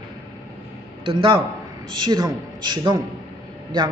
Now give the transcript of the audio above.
等到系统启动。